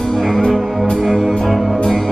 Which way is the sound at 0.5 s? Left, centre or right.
Centre.